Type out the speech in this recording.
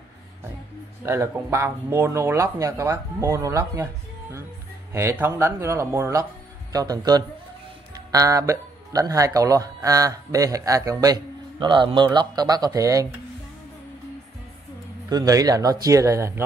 Đấy. Đây là con bao monolock nha các bác, monolock nha. Hệ thống đánh của nó là monolock cho từng kênh A B, đánh hai cầu loa A B hoặc A cộng B, nó là monolock. Các bác có thể cứ nghĩ là nó chia ra này, nó.